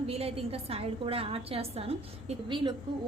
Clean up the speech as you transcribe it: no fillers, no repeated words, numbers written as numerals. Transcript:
వీలైతే ఇంకా సైడ్ కూడా యాడ్ చేస్తాను. ఇవి లుక్.